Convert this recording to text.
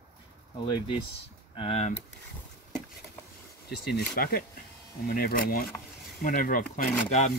I'll leave this just in this bucket, and whenever I want, whenever I've cleaned my garden